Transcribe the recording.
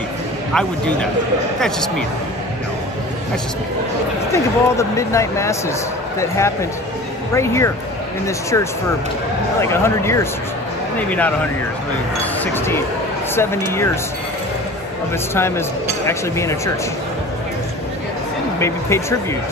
I would do that. That's just me. No, that's just me. Think of all the midnight masses that happened right here in this church for like 100 years. Maybe not 100 years, maybe 60, 70 years of its time as actually being a church. And maybe pay tribute.